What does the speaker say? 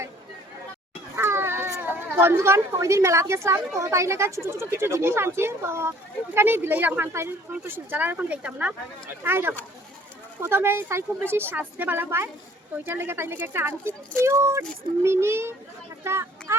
বন্ধুগণ, ওই দিন মেলাত গেছিলাম, তো তাই লেখা ছোট ছোট কিছু জিনিস আনছি, তো এখানেই দিলেই রামখান। তাই এখন তো শিলচর আর এখন দেখতাম না। তাই দেখো, প্রথমে তাই খুব বেশি সাজতে ভালো পায়, তো ওইটার লেগে তাই লেগে একটা আনছি কিউট মিনি একটা।